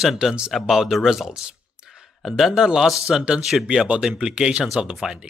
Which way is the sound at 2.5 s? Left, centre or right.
Centre.